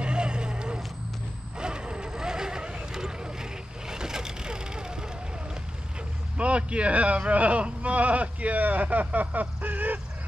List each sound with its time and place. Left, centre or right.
0.0 s vehicle: right
6.3 s speech: right